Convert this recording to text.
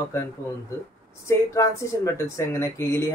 നോക്കാൻ പോകുന്നത് state transition matrix എങ്ങനെ കെയ്ലി